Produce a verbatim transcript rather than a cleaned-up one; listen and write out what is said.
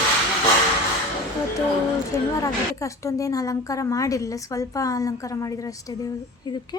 ಇವತ್ತು ಶನಿವಾರ ಆಗಿದ್ದಕ್ಕೆ ಅಷ್ಟೊಂದೇನು ಅಲಂಕಾರ ಮಾಡಿಲ್ಲ, ಸ್ವಲ್ಪ ಅಲಂಕಾರ ಮಾಡಿದ್ರು ಅಷ್ಟೇ ದೇವರು ಇದಕ್ಕೆ.